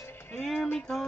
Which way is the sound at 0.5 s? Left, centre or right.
Left.